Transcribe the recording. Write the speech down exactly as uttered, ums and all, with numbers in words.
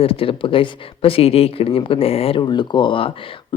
നിർത്തിയിട്ടപ്പോൾ guys, ഇപ്പോൾ ശരിയായിക്കണ. നമുക്ക് നേരെ ഉള്ളിലേക്ക് പോവാം.